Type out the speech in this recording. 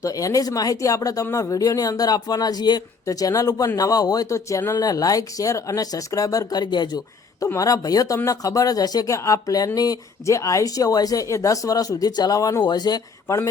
તો એની જ માહિતી આપણે તમને વિડીયોની અંદર આપવાના છીએ. તો ચેનલ ઉપર નવા હોય તો ચેનલને લાઇક, શેર અને સબસ્ક્રાઈબર કરી દેજો. તો મારા ભાઈઓ, તમને ખબર જ હશે કે આ પ્લેનની જે આયુષ્ય હોય છે એ 10 વર્ષ સુધી ચલાવવાનું હોય છે, પણ.